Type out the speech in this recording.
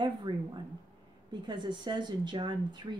Everyone, because it says in John 3.